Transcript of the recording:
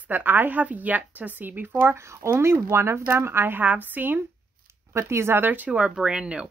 That I have yet to see before. Only one of them I have seen, but these other two are brand new.